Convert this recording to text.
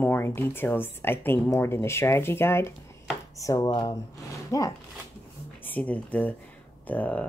More in details, I think, more than the strategy guide. So yeah, see the